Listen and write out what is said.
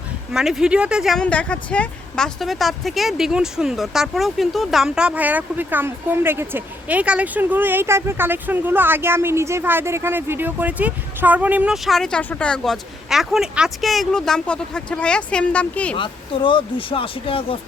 মানে ভিডিওতে যেমন দেখাচ্ছে বাস্তবে তার থেকে দ্বিগুণ সুন্দর। তারপরেও কিন্তু দামটা ভাইয়ারা খুবই কম রেখেছে। এই কালেকশনগুলো, এই টাইপের কালেকশনগুলো আগে আমি নিজেই ভাইয়াদের এখানে ভিডিও করেছি, সর্বনিম্ন 450 টাকা গজ। এখন আজকে এগুলোর দাম কত থাকছে ভাইয়া? সেম দাম কি? মাত্র 280 টাকা গজ।